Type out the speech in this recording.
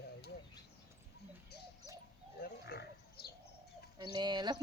અને.